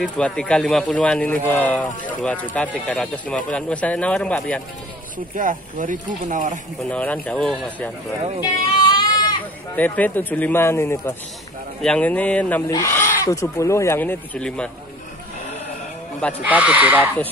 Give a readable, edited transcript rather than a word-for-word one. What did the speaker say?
2350-an ini, Bos. 2.350-an. Wes saya nawar Mbak Pian. Sudah 2000 penawaran. Penawaran jauh Mas Pian. Jauh. TB 75 ini, Bos. Yang ini 65 70, yang ini 75. 4.700.